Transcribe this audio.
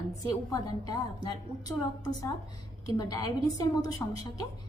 যে উপাদানটা আপনার উচ্চ রক্তচাপ কিংবা ডায়াবেটিসের মতো সমস্যাকে